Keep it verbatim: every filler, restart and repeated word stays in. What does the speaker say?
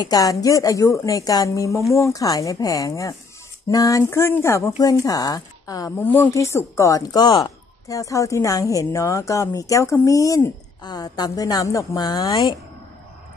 การยืดอายุในการมีมะม่วงขายในแผงอะ นานขึ้นค่ะเพื่อนๆค่ะมะม่วงที่สุกก่อนก็เท่าเท่าที่นางเห็นเนาะก็มีแก้วขมิ้น ตามด้วยน้ำดอกไม้